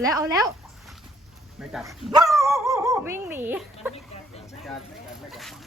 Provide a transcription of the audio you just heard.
แล้วเอาแล้ว ไม่กัด วิ่งหนี ไม่กัดไม่กัดไม่กัด